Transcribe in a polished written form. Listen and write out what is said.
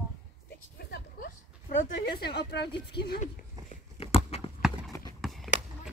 Teď čtvrtá pokus? Protože jsem opravdický.